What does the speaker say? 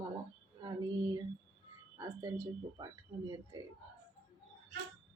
मला आणि आज त्यांची खूप आठवण येते.